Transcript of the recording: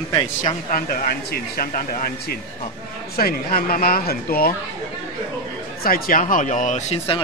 被，相当的安静，相当的安静哈。所以你看，妈妈很多在家哈有新生儿。